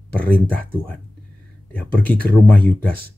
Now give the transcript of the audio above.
Perintah Tuhan. Dia pergi ke rumah Yudas.